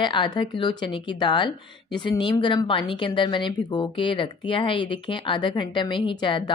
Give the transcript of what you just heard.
आधा किलो चने की दाल, जिसे नीम गर्म पानी के अंदर मैंने भिगो के रख दिया है। ये देखें, आधा घंटे में ही।